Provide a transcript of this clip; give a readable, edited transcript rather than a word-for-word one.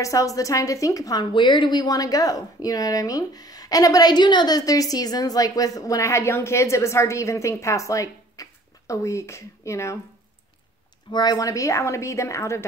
Ourselves the time to think upon where do we want to go? You know what I mean? But I do know that there's seasons, like with when I had young kids, it was hard to even think past like a week, you know, where I want to be. I want to be them out of